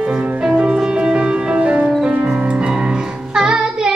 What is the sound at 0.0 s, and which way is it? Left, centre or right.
Music, right.